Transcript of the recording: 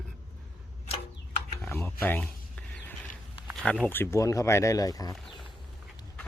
หาหม้อแปลง ชาร์จ60 โวลต์เข้าไปได้เลยครับ